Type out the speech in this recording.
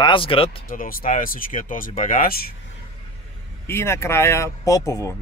Разград, за да оставя всичкия този багаж. И накрая Попово.